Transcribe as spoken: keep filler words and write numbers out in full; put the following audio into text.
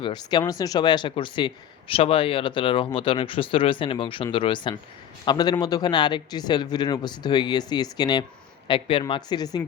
Viewers, কেমন আছেন সবাই? আশা করছি সবাই আল্লাহ তাআলার রহমতে অনেক সুস্থ রয়েছেন এবং সুন্দর রয়েছেন। আপনাদের মধ্যখানে আরেকটি সেল ভিডিও নিয়ে উপস্থিত হয়ে গিয়েছি। স্ক্রিনে এক পেয়ার মাক্সি রেসিং।